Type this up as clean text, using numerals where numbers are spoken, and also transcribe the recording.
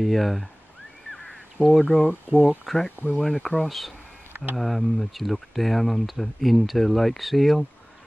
The boardwalk track we went across, that you look down into Lake Seal.